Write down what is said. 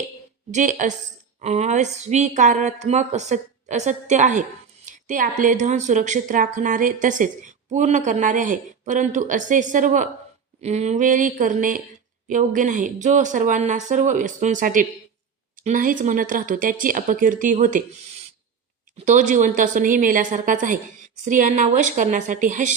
जे अस्वीकारात्मक असत्य आहे. ते आपले धन सुरक्षित राखणारे तसेच पूर्ण करणारे आहे. परंतु असे सर्व वेळी करणे योग्य नाही. जो सर्वांना सर्व वस्तूंसाठी नाहीच म्हणत राहतो त्याची अपकीर्ती होते. तो जिवंत असूनही मेल्यासारखाच आहे. स्त्रियांना वश करण्यासाठी हास्य.